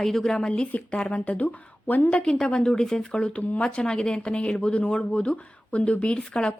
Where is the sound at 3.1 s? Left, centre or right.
Left.